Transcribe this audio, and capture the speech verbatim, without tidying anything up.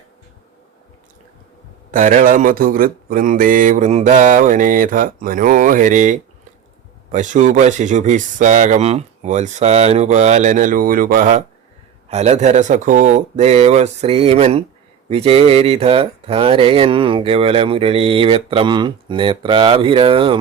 തരളമധുകൃത് വൃന്ദേ വൃന്ദാവനേഥ മനോഹരേ പശുപശിശുഭിः സാകം വത്സാനുപാലനലോലുപഃ ഹലധരസഖോ Deva Shriman വിചേരിത ധാരയൻ ഗവലമുരളീവെത്രം നേത്രാഭിരാമ.